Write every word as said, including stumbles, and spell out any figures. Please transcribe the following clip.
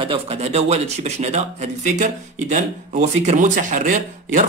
وفي كذا. هذا هو هادشي باش نادا هذا الفكر. إذا هو فكر متحرر.